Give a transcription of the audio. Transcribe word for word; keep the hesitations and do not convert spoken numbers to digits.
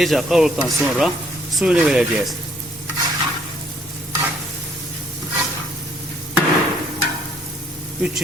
İyice kavrulduktan sonra suyunu vereceğiz. üç.